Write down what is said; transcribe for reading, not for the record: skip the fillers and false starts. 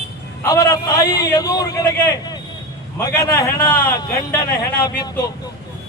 ಅವರ ತಾಯಿ ಎದುರುಗಡೆಗೆ ಮಗನ ಹೆಣ, ಗಂಡನ ಹೆಣ ಬಿತ್ತು.